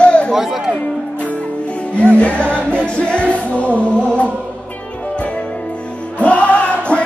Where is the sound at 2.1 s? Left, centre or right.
Left.